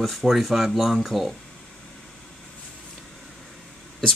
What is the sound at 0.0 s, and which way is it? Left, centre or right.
Speech, centre.